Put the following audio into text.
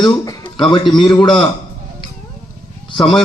కాబట్టి మీరు కూడా సమయం.